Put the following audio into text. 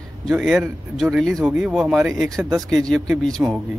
जो एयर जो रिलीज़ होगी वो हमारे 1 से 10 kgf के बीच में होगी।